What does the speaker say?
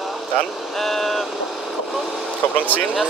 Dann? Kupplung. Kupplung ziehen.